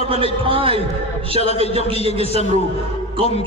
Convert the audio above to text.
Ban leit phai sha la ki jong ki ïing ki sem ruh kum.